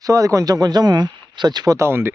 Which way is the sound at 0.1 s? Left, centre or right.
Right.